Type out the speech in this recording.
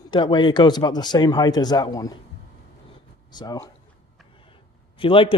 That way it goes about the same height as that one. So if you like the